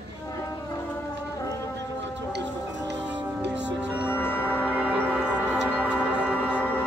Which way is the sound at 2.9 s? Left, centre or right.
Right.